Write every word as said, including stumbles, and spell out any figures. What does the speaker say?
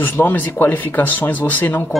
Os nomes e qualificações você não